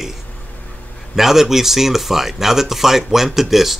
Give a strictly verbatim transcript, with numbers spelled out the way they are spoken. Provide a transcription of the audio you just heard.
Now that we've seen the fight, now that the fight went the distance,